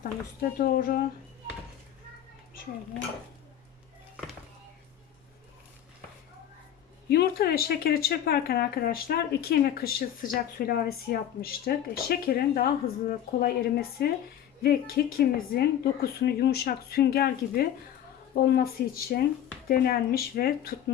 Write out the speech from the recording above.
Üste doğru şöyle. Yumurta ve şekeri çırparken arkadaşlar 2 yemek kaşığı sıcak su ilavesi yapmıştık. Şekerin daha hızlı kolay erimesi ve kekimizin dokusunu yumuşak sünger gibi olması için denenmiş ve tutmuş.